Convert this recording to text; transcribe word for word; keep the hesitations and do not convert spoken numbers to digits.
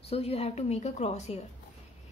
So you have to make a cross here.